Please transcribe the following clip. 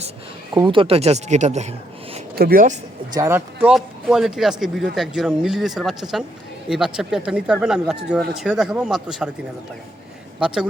কবুতরটা just get up দেখেন। তো ভিউয়ার্স, যারা টপ কোয়ালিটির আজকে ভিডিওতে এক জোড়া মিলি রেসের বাচ্চা চান, এই বাচ্চা পেয়ারটা নিতে পারবেন। আমি বাচ্চা জোড়াটা ছেড়ে দেখাবো মাত্র 3500 টাকা। বাচ্চাগুলো।